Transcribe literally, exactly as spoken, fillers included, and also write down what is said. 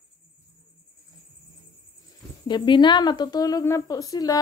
Gabi na, matutulog na po sila.